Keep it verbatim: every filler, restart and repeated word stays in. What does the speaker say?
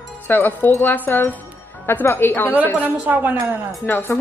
So a full glass of, that's about eight Porque no le ounces. Ponemos agua, nada, nada. No, son.